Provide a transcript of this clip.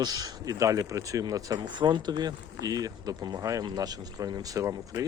Тож і далі працюємо на цьому фронтові і допомагаємо нашим Збройним силам України.